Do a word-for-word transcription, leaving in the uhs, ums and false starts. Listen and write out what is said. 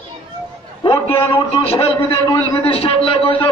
Would and would do shall be, then will be the state language.